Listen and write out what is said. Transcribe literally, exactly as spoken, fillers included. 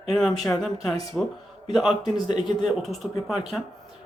En önemli şeylerden bir tanesi bu. Bir de Akdeniz'de, Ege'de otostop yaparken.